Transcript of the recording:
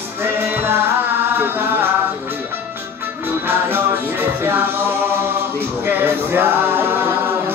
De primera categoría. Y una noche de amor que se.